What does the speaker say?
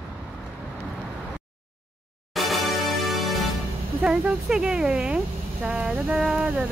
부산 속 세계여행. 짜라라라라.